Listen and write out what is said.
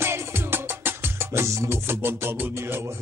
مزنوق في البنطلون يا.